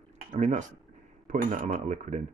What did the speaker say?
I mean, that's putting that amount of liquid in.